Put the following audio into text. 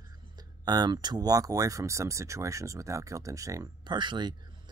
To walk away from some situations without guilt and shame. Partially